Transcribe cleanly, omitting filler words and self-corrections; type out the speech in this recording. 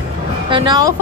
And now.